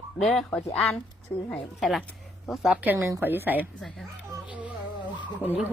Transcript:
เด้อ ข่อยสิอ่านชื่อให้ ใช่ล่ะ โทรศัพท์เครื่องหนึ่งข่อยอยู่ไส ใส่ค่ะ คนอยู่